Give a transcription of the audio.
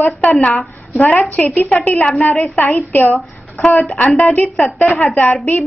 असताना घरात शेतीसाठी लागणारे साहित्य, खत अंदाजित 70,000, बी.